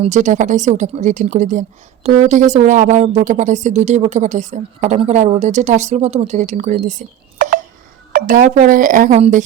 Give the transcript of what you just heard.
যেটা পাঠাইছে ওটা রিটার্ন করে দিন। তো ঠিক আছে, ওরা আবার বোরকা পাঠাইছে, দুইটাই বোরকা পাঠাইছে। পাঠানোর পরে আর ওদের যেটা আসছিল প্রথম ওটা রিটার্ন করে দিছি। দেওয়ার পরে এখন দেখি।